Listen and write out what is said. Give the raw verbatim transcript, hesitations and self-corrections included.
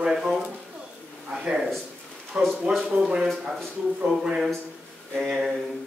At home. I had pro sports programs, after school programs, and.